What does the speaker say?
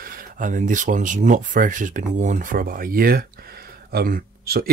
And then this one's not fresh, it's been worn for about a year. So